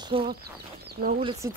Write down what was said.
Что на улице.